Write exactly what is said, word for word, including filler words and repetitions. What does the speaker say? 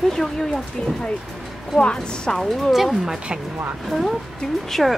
佢仲要入邊係刮手㗎咯，即係唔係平滑。係咯，點着？